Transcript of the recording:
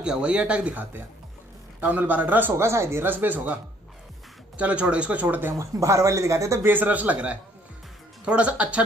क्या हुआ, ये अटैक दिखाते हैं। टाउन हॉल 12 रस होगा शायद, ये रस बेस होगा। चलो छोड़ो इसको, छोड़ते हैं, बाहर वाले दिखाते हैं तो बेस रस लग रहा है थोड़ा सा अच्छा।